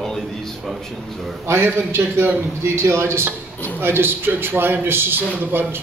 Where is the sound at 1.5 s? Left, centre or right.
Right.